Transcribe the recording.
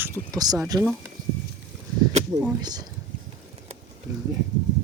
Що тут посаджено. Ось.